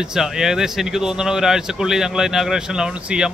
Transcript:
ഏകദേശം എനിക്ക് തോന്നണ ഒരാഴ്ചക്കുള്ളിൽ ഞങ്ങൾ ഇനാഗ്രേഷൻ അനൗൺസ് ചെയ്യാം.